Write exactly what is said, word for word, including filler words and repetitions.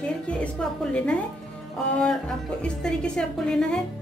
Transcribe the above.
Share किया, इसको आपको लेना है और आपको इस तरीके से आपको लेना है।